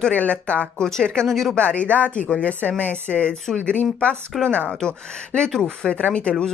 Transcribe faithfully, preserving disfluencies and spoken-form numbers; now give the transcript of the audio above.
All'attacco, cercano di rubare i dati con gli S M S sul Green Pass clonato. Le truffe tramite l'uso